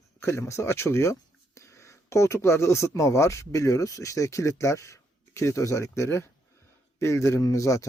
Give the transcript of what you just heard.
Kliması açılıyor. Koltuklarda ısıtma var biliyoruz. İşte kilitler, kilit özellikleri, bildirimi zaten.